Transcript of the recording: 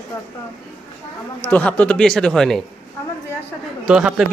করতাম। আমার তো আপনার তো বিয়ের সাথে হয় নাই? আমার বিয়ার সাথে। তো আপনার।